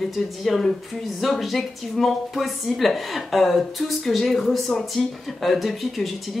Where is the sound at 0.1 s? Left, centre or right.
Centre.